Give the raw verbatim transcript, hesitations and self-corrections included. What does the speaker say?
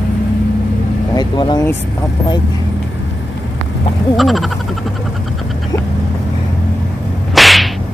Kahit walang stoplight. Takbo!